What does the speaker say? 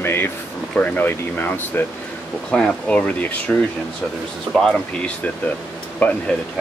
Made from Aquarium LED mounts that will clamp over the extrusion. So there's this bottom piece that the button head